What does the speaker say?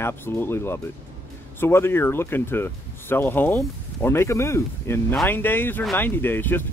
Absolutely love it. So whether you're looking to sell a home or make a move in 9 days or 90 days, just